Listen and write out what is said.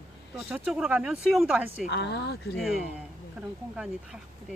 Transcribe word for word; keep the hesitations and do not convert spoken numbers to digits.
또 저쪽으로 가면 수영도 할 수 있고. 아, 그래요. 네, 그런 공간이 다 확보돼.